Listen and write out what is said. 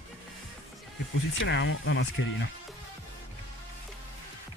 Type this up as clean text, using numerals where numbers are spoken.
E posizioniamo la mascherina.